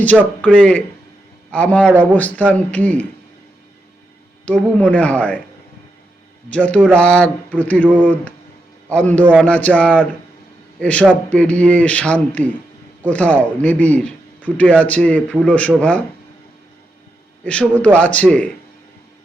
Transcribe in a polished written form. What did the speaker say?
চক্রে আমার অবস্থান কি? তবু মনে হয় যত রাগ, প্রতিরোধ, অন্ধ অনাচার, এসব পেরিয়ে শান্তি কোথাও নিবিড় ফুটে আছে ফুল শোভা। এসবও তো আছে।